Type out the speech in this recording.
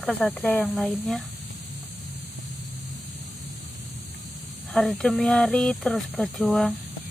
Kesatria yang lainnya. Hari demi hari terus berjuang.